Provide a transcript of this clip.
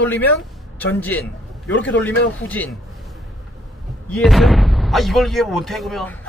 돌리면 전진, 요렇게 돌리면 후진. 이해했어요? 아, 이걸 이해 못해 그러면.